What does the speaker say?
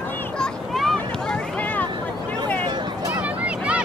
First half, let's do it.